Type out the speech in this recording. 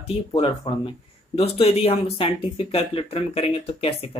है polar form में। दोस्तों यदि हम साइंटिफिक कैलकुलेटर में करेंगे तो कैसे करेंगे?